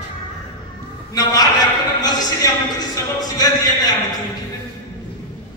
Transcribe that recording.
Na baada ya kwenda mazishi ni ya Mkristo, sababu siwezi enda ya mtu mwingine.